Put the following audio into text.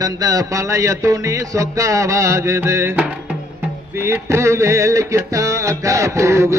தந்த பழைய துணி சொக்காவாகுது. வீட்டு வேலைக்கு தான் அக்கா போகுது.